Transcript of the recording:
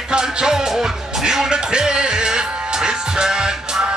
Control, unity is strength.